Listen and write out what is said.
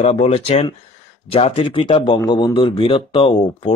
বলেছেন, জাতির পিতা বঙ্গবন্ধুর বীরত্ব ও